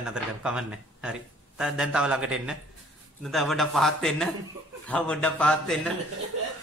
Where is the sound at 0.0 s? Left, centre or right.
Centre.